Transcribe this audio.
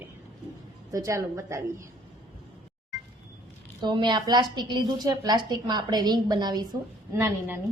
તો ચાલો બતાવીએ. તો મેં આ પ્લાસ્ટિક લીધું છે. પ્લાસ્ટિકમાં આપણે રિંગ બનાવીશું નાની નાની.